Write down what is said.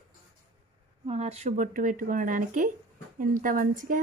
మా హర్షు బొట్టు పెట్టుకోవడానికి ఎంత మంచిగా.